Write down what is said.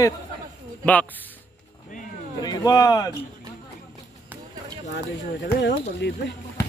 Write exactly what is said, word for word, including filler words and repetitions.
Box. three one. Grabe yung sabi, no? Pag libre.